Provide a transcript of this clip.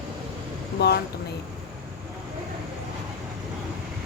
బాగుంటున్నాయి.